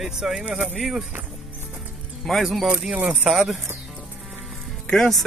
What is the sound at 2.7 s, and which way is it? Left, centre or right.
Speech, centre.